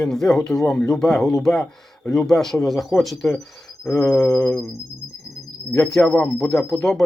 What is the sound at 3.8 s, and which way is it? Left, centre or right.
Mantra, left.